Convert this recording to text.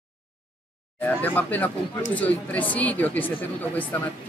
Abbiamo appena concluso il presidio che si è tenuto questa mattina.